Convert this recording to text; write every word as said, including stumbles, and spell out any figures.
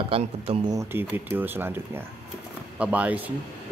Akan bertemu di video selanjutnya. Bye bye, see you.